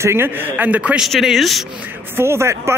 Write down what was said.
And the question is, for that